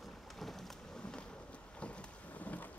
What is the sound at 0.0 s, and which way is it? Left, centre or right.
Thunder, centre.